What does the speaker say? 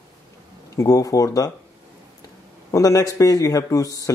Go for the on the next page you have to